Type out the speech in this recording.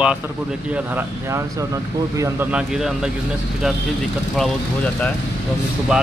Washer को देखिएगा ध्यान से, और नट को भी अंदर ना गिरे, अंदर गिरने से फिर दिक्कत थोड़ा बहुत हो जाता है। तो हम इसको बाद।